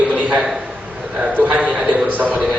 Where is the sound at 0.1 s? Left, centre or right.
Right.